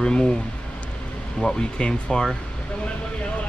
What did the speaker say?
Remove what we came for.